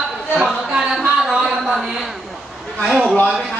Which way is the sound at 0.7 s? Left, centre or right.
Centre.